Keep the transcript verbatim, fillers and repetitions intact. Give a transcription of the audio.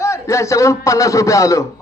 यांच्याकडून पन्नास रुपये आलं.